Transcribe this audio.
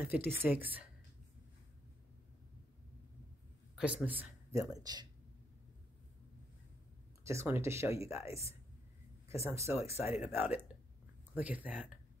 56 Christmas Village. Just wanted to show you guys because I'm so excited about it. Look at that.